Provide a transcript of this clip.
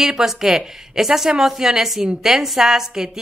Pues que esas emociones intensas que